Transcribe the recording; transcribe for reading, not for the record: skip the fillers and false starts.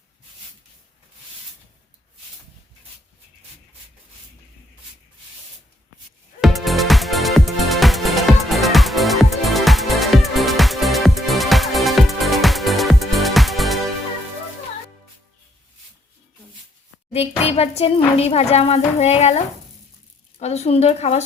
দেখতেই পাচ্ছেন মুড়ি ভাজা আমাদের হয়ে গেল, কত সুন্দর খাবার।